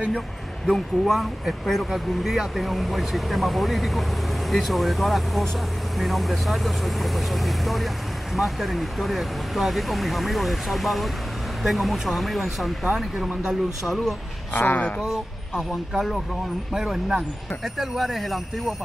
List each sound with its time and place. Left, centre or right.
0.7 s speech: centre
13.4 s speech: centre
14.5 s speech: left
16.7 s speech: centre